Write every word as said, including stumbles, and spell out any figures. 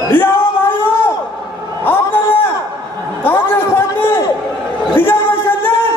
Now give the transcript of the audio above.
भाइयों, आपने Congress party reservation.